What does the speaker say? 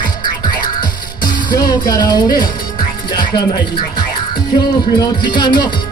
今日から俺ら仲間入りだ。恐怖の時間の。